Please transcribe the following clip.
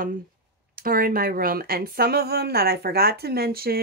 Are in my room, and some of them that I forgot to mention.